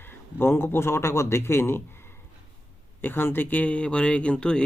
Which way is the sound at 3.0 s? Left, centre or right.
Left.